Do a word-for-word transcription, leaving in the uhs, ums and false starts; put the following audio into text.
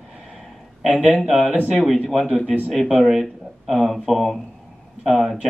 And then uh, let's say we want to disable it uh, for uh,